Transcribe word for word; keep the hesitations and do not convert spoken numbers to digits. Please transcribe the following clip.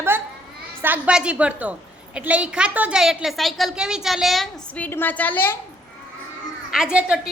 બરાબર? શાકભાજી ભરતો એટલે એ ખાતો જાય, એટલે સાયકલ કેવી ચાલે? સ્પીડમાં ચાલે. આજે તો.